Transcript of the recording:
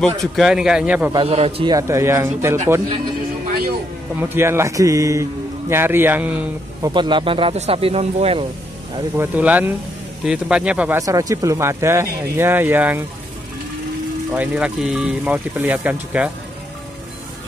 Juga ini kayaknya Bapak Saroji ada yang telepon. Kemudian lagi nyari yang bobot 800 tapi non poel. Tapi kebetulan di tempatnya Bapak Saroji belum ada, hanya yang, oh, ini lagi mau diperlihatkan juga.